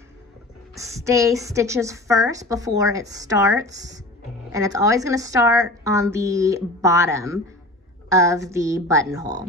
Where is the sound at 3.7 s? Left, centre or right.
Right.